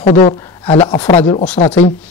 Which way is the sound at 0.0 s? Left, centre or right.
Left.